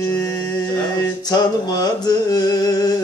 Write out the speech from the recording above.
Tanımadım.